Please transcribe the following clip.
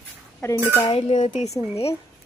రెండు కాయలు తీసింది.